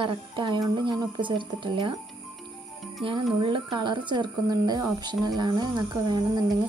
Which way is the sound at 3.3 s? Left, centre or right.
Centre.